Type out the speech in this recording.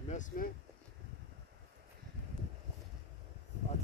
Mesme.